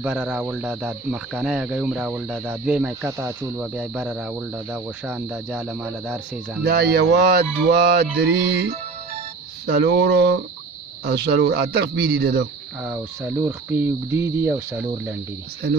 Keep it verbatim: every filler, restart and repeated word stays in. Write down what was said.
بره راوړله، دا مخکنی هګۍ هم راوړله، دا دویمه یې کته اچول وه، بیا یې بره راوړله. دا غوښان، دا جاله ماله، دا هر څه یې ځان. دا یوه، دوه، درې، څلور او څلور، اته خپې دي د ده. او څلور خپې اوږدې دي او څلور لنډې دي.